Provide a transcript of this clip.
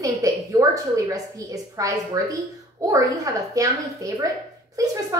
Think that your chili recipe is prize worthy, or you have a family favorite, please respond.